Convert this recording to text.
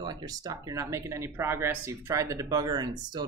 Like you're stuck, you're not making any progress, you've tried the debugger and it's still